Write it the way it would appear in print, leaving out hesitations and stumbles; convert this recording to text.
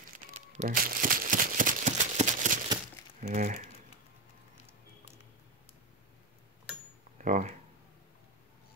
Đây. Rồi.